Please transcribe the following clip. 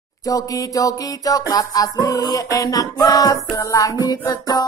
Coki-coki coklat asli, enaknya selangit.